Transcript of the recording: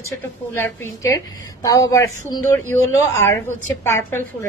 ছোট ফুল আর প্রিন্টের, তাও আবার সুন্দর ইয়েলো আর হচ্ছে পার্পল ফুলের।